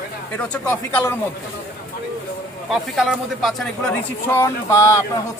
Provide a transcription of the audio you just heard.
এটা হচ্ছে কফি কালারের মধ্যে, কফি কালারের মধ্যে পাচ্ছেন। এগুলো রিসিপশন বা আপনার হচ্ছে।